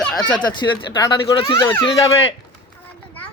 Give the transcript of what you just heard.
আচ্ছা আচ্ছা, ছিঁড়ে, টানাটানি করে ছিঁড়ে যাবে, ছিঁড়ে যাবে।